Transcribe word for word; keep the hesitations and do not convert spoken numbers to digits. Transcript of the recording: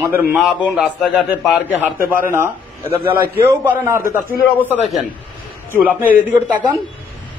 আমাদের মা বোন রাস্তাঘাটে পার্কে হাঁটতে পারে না, এদের জ্বালায় কেউ পারে না হাঁটতে। তার চুলের অবস্থা দেখেন, চুল আপনি এদিকে একটু তাকান।